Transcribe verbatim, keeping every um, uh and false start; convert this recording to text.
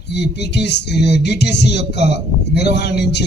ఈ PTC DTC యొక్క నిర్వహణ నుంచి.